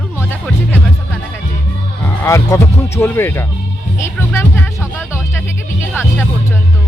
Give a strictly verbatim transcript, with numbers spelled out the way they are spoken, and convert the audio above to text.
মজা করছি flavours of রানাঘাটে। আর কতক্ষণ চলবে এটা? এই প্রোগ্রামটা সকাল দশটা থেকে বিকেল পাঁচটা পর্যন্ত।